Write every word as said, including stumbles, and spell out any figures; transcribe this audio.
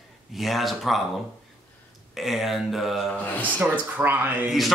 He has a problem, and uh, He starts crying. He